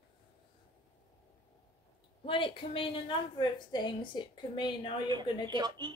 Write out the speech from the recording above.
Well, it can mean a number of things. It can mean, oh, you're going to get.